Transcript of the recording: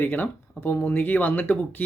ഇരിക്കണം. അപ്പം ഒന്നുകിൽ വന്നിട്ട് ബുക്ക്.